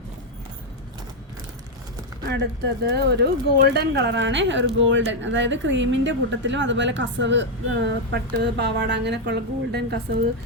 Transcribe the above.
അടുത്തത് ഒരു ഗോൾഡൻ കളറാണ്. ഒരു ഗോൾഡൻ, അതായത് ക്രീമിന്റെ കൂട്ടത്തിലും അതുപോലെ കസവ്, പട്ട് പാവാട അങ്ങനെയൊക്കെയുള്ള ഗോൾഡൻ കസവ്.